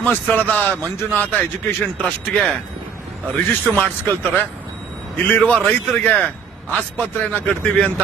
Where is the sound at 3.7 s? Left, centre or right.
Left.